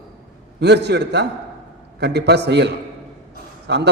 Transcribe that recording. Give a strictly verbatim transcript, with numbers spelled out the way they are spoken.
முயற்சி எடுத்தால் கண்டிப்பாக செய்யலாம். அந்த.